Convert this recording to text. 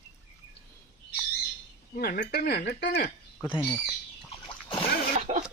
নে, নেটটা নে, নেটটা নে। কোথায় নেট?